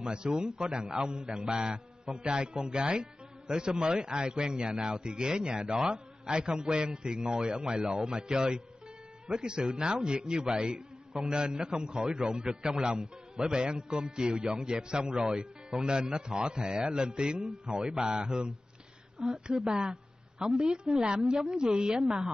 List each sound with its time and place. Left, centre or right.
0.0 s a man's voice: right